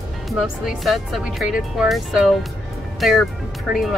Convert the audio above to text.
Most of these sets that we traded for, so they're pretty much.